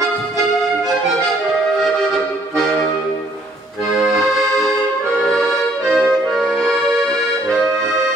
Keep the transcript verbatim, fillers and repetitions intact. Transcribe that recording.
(no speech)